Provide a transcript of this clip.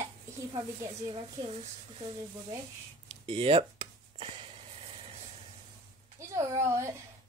He probably gets 0 kills because he's rubbish. Yep. He's alright.